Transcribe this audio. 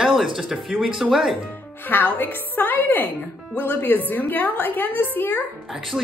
Is just a few weeks away. How exciting! Will it be a Zoom gala again this year? Actually,